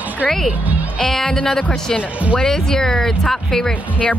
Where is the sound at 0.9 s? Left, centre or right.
Centre.